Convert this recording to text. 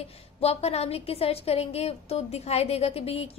वो आपका नाम लिख के सर्च करेंगे तो दिखाई देगा कि भाई।